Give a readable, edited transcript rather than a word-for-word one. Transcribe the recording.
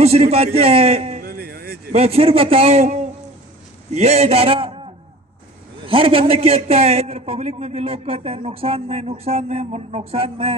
दूसरी बात यह है, मैं फिर बताऊं, ये इदारा हर बंदे कहता है, इधर पब्लिक में भी लोग कहते हैं नुकसान में, नुकसान में, नुकसान में।